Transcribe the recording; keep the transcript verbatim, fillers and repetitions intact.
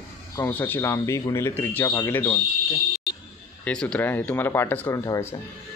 कंसाची लांबी गुणिले त्रिज्या भागिले दोन. ओके, हे सूत्र आहे, हे तुम्हाला पाठच करून ठेवायचं आहे.